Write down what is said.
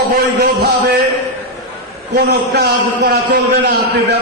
অবৈধভাবে কোনো কাজ করা চলবে না। আপনি।